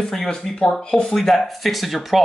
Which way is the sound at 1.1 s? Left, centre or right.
Centre.